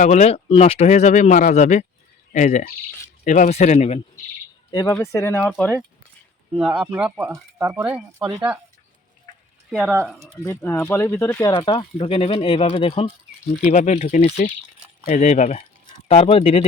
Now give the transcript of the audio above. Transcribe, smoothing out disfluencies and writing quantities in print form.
তাহলে নষ্ট হয়ে যাবে, মারা যাবে। এই যে এভাবে ছেড়ে নেবেন। এভাবে ছেড়ে নেওয়ার পরে আপনারা তারপরে পলিটা পেয়ারা পলির ভিতরে পেয়ারাটা ঢুকে নেবেন। এইভাবে দেখুন কীভাবে ঢুকে নিচ্ছি, এই যে এইভাবে। তারপরে ধীরে ধীরে।